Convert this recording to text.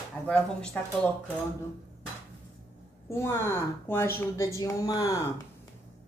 Agora vamos estar colocando com a ajuda de uma.